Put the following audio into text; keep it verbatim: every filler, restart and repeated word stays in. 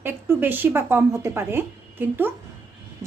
একটু বেশি বা কম হতে পারে, কিন্তু।